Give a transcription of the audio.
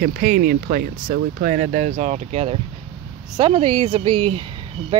Companion plants, so we planted those all together. Some of these will be